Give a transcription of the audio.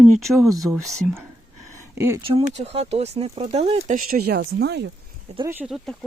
Нічого зовсім. І чому цю хату ось не продали, те, що я знаю. І, до речі, тут також.